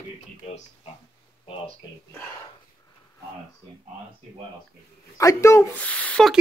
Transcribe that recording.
Spooky ghost car. What else could it be? Honestly, what else could it be? I don't fucking.